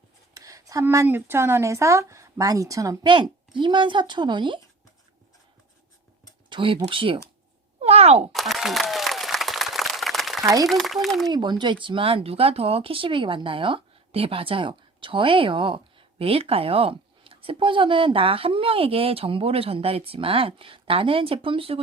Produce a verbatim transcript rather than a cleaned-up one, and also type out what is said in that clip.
삼만 육천 원에서 만 이천 원 뺀 이만 사천 원이 저의 몫이에요. 와우! 박수. 가입은 스폰서님이 먼저 했지만 누가 더 캐시백이 많나요? 네, 맞아요. 저예요. 왜일까요? 스폰서는 나 한 명에게 정보를 전달했지만 나는 제품 쓰고